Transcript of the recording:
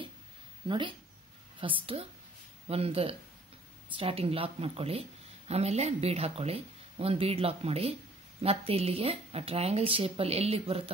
ನೋಡಿ, ಫಸ್ಟು ಒಂದು starting lock ಮಾಡ್ಕೊಳ್ಳಿ, ಆಮೇಲೆ ಬೀಡ್ ಹಾಕ್ಕೊಳ್ಳಿ, ಒಂದು ಬೀಡ್ ಲಾಕ್ ಮಾಡಿ, ಮತ್ತೆ ಇಲ್ಲಿಗೆ ಆ ಟ್ರಯಾಂಗಲ್ ಶೇಪಲ್ಲಿ ಎಲ್ಲಿಗೆ ಬರುತ್ತೋ.